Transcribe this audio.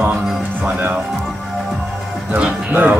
And find out. No.